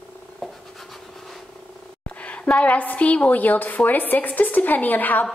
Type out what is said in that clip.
My recipe will yield 4 to 6, just depending on how